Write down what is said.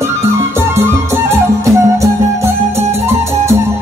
(no speech)